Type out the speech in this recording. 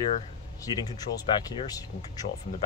Heating controls back here, so you can control it from the